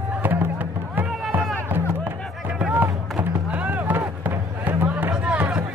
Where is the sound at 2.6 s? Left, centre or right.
Centre.